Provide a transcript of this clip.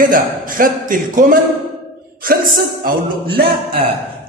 كده خدت ال common، خلصت؟ أقول له لا.